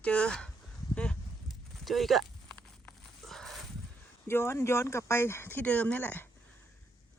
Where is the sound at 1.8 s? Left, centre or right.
Centre.